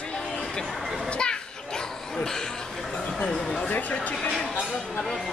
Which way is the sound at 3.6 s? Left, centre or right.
Left.